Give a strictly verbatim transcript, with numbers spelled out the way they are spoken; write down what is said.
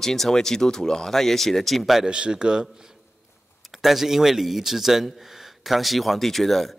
经成为基督徒了哈，他也写了敬拜的诗歌，但是因为礼仪之争，康熙皇帝觉得。